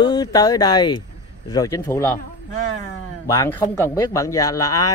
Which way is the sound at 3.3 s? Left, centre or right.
Centre.